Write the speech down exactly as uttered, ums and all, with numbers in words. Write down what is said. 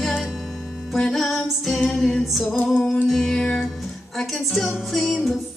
Yet when I'm standing so near, I can still clean the